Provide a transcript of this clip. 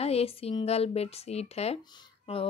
ये single bedsheet है। और।